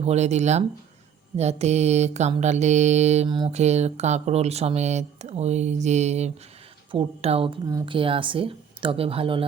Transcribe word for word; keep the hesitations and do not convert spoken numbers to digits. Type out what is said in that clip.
ভরে দিলাম, যাতে কামড়ালে মুখের কাঁকরোল সমেত ওই যে পুরটাও মুখে আসে, তবে ভালো লাগে।